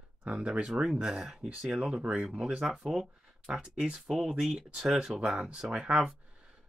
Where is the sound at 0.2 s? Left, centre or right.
Right.